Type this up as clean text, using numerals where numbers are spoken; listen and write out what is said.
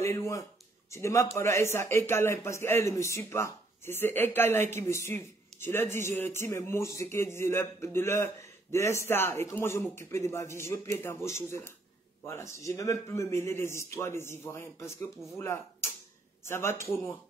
Aller loin. Je demande pardon à Ekaline parce qu'elle ne me suit pas. C'est Ekaline qui me suit. Je leur dis, je retire mes mots sur ce qu'elle dit de leur star et comment je vais m'occuper de ma vie. Je ne veux plus être dans vos choses là. Voilà. Je ne vais même plus me mêler des histoires des Ivoiriens parce que pour vous là, ça va trop loin.